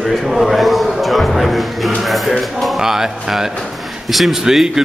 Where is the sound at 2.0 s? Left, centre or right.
Centre.